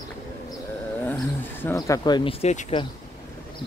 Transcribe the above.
Ну, такое местечко.